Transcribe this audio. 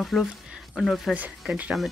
Luft und notfalls kann ich damit.